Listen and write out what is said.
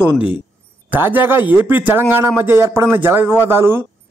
తాజాగా ఏపీ తెలంగాణ మధ్య ఏర్పడిన జల వివాదాలు.